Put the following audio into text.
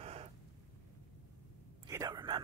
You don't remember?